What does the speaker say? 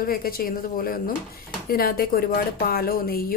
ഒക്കെ ചെയ്യുന്നത് പോലെ ഒന്നും ഇതിനകത്തേക്ക് ഒരുപാട് പാലോ നെയ്യോ.